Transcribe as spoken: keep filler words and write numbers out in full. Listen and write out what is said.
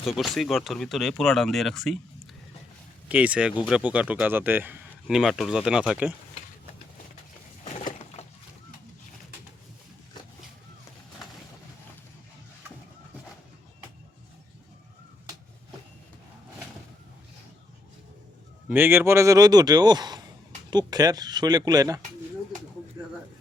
তো করছি, গর্তর ভিতরে পুরা ডান দিয়ে রাখছি, কেইছে গুগরা পোকা টোকা যাতে নিমাটোর যাতে না থাকে। মেঘের পরে যে রোদ ওঠে, ওহ তুক্ষের শরীরে কুলায় না।